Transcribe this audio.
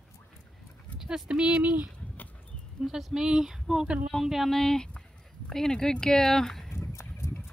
Just the Mimi and just me walking along down there, being a good girl.